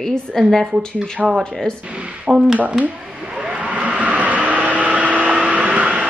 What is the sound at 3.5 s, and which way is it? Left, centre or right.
Vehicle, right.